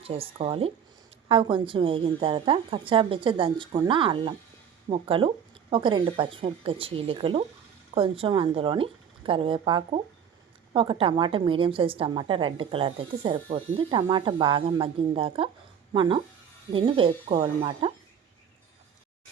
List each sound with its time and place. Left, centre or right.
0.0 s a woman's voice: right